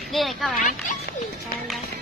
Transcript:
Đi này các bạn.